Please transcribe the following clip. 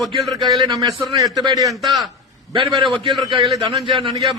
ವಕೀಲರ ಕೈಯಲ್ಲಿ ನಮ್ಮ ಹೆಸರನ್ನ ಎತ್ತಬೇಡಿ ಅಂತ ಬೇರೆ ಬೇರೆ ವಕೀಲರ ಕೈಯಲ್ಲಿ ಧನಂಜಯ ನನಗೆ.